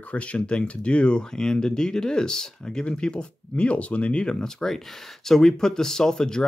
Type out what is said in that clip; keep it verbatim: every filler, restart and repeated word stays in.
Christian thing to do, and indeed it is, uh, giving people meals when they need them. That's great. So we put the self-addressed